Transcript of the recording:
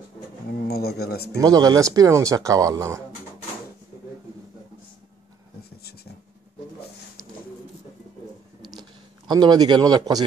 In modo che le spire, in modo che le spire non si accavallano. Sì, ci siamo. Quando vedi che il nodo è quasi